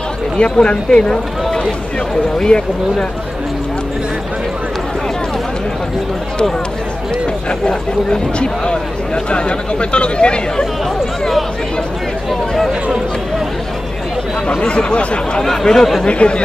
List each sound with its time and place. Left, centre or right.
0.4 s speech: left
7.6 s speech: left
14.7 s speech: left
15.6 s speech: centre
16.0 s speech: left